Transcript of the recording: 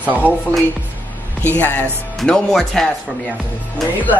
So hopefully he has no more tasks for me after this. Man, you got.